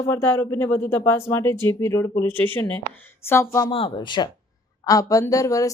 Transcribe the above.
ફરતા આરોપીને વધુ તપાસ માટે JP road police સ્ટેશનને સોંપવામાં આવ્યો છે. આ 15 વર્ષ.